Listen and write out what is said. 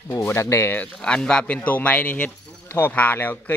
โอ้ ดักแด้ อันว่าเป็นโตใหม่นี่เฮ็ดทอผ้าแล้ว เคย